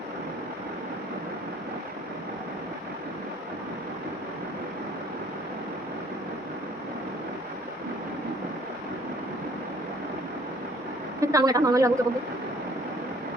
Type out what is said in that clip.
একটু টানবো এটা, নর্মালি রাখবো চোখ অব্দি।